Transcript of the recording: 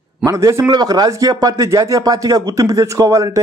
మన దేశంలో ఒక రాజకీయ పార్టీ జాతీయ పార్టీగా గుర్తింపు తెచ్చుకోవాలంటే